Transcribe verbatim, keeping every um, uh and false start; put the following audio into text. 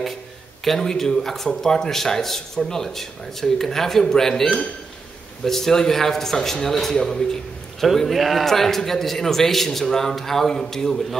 Can we do Akvo partner sites for knowledge, right? So you can have your branding, but still you have the functionality of a wiki. So we, we, yeah. We're trying to get these innovations around how you deal with knowledge.